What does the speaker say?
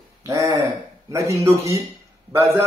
Na kindoki baza.